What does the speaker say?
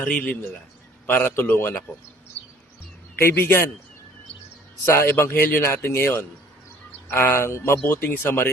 Sarili nila para tulungan ako. Kaibigan, sa ebanghelyo natin ngayon, ang mabuting Samaritano.